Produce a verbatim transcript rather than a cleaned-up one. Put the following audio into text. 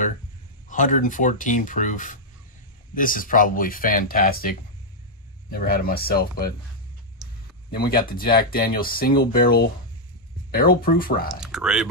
one hundred fourteen proof. This is probably fantastic. Never had it myself, but then we got the Jack Daniel's Single Barrel Barrel Proof Rye. Great.